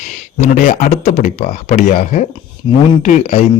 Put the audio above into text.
இதனுடைய அடுத்த படியாக 3, 5.